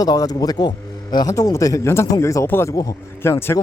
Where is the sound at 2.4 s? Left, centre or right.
Left.